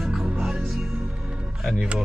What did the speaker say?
And you've